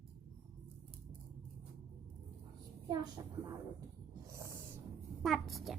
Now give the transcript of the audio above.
Śpioszek malutki. Patrzcie.